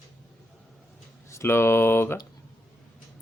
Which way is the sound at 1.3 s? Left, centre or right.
Left.